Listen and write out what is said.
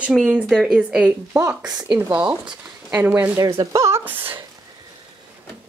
Which means there is a box involved, and when there's a box,